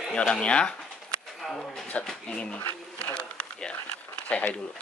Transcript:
Ini orangnya. Satu yang ini. Ya, saya hai dulu.